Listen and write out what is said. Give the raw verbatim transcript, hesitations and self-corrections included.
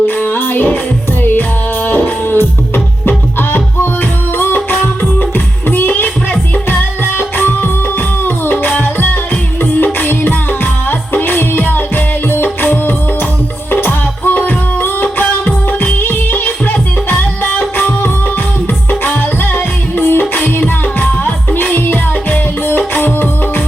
నా యేసయ్యా. అపురూపము నీ ప్రతి తలపు, అలరించిన ఆత్మీయ గెలుపు. అపురూపము నీ ప్రతి తలపు, అలరించిన ఆత్మీయ గెలుపు.